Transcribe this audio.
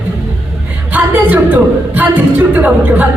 반대쪽도 가볼게요.